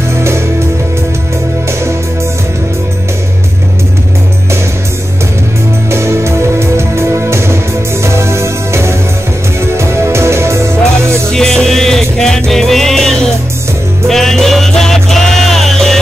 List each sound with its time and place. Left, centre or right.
0.1 s music: right
5.9 s music: right
11.3 s music: centre